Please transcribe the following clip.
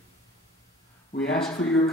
We ask for your